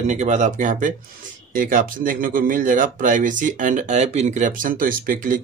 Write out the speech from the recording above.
करने के बाद आपको यहाँ पे एक ऑप्शन देखने को मिल जाएगा privacy and app encryption, तो इस पर क्लिक।